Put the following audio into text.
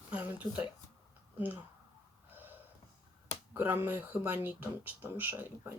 Mamy tutaj, no. Gramy chyba Nitą, czy tam Shelly.